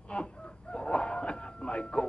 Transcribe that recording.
Oh, my gold.